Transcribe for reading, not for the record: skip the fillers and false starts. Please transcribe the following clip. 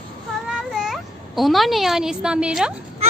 Kolalı. Onlar ne yani Eslem Beyra?